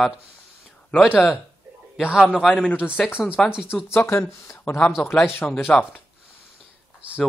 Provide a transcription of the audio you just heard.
Leute, wir haben noch 1 Minute 26 zu zocken und haben es auch gleich schon geschafft. So.